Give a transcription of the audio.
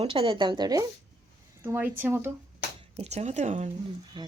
সাজাইতাম তোরে? তোমার ইচ্ছে মতো। ইচ্ছা মতো।